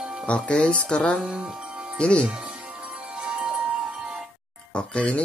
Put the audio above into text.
Oke, sekarang ini. Oke, ini.